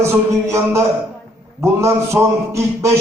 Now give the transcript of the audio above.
Resulü'nün yanında bulunan son ilk 5